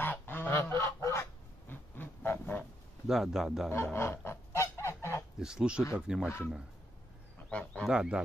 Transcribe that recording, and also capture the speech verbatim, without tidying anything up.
Да, да, да, да, да. И слушай так внимательно. Да, да.